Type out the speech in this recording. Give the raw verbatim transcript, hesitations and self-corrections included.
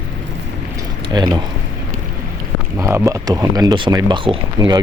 Ayan o. Mahaba to hanggang doon sa may bako. Yung.